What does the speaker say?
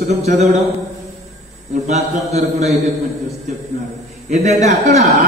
పుస్తకం చదవడం, ఇప్పుడు పాస్టర్ గారు కూడా ఇదే చెప్తున్నారు. ఏంటంటే అక్కడ.